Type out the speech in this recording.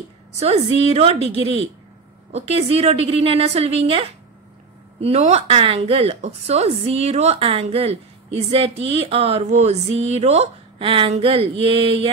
So 0 degree. Okay, 0 டிகிரின்னு என்ன சொல்வீங்க? No angle. So 0 angle. ZERO, 0 angle.